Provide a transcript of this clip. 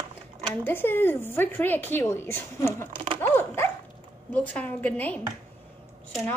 And this is Victory Achilles. Oh, that looks kind of a good name. So now